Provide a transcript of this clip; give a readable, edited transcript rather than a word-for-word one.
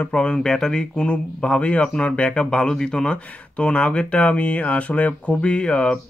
Problem, battery কোনোভাবেই আপনার backup ভালো দিত না। তো নাউগেটটা আমি আসলে খুবই